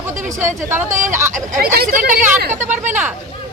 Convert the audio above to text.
প্রতিবেশী হয়েছে, তারা তো এই অ্যাক্সিডেন্টটাকে আটকাতে পারবে না।